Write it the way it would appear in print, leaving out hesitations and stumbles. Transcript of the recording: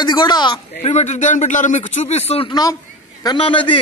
అది కూడా ప్రియమైన దేవుని బిడ్డలారా మీకు చూపిస్తూ ఉంటున్నాం. పెన్నా నది.